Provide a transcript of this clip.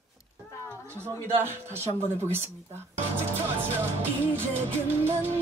죄송합니다. 다시 한번 해보겠습니다. 이제 그만.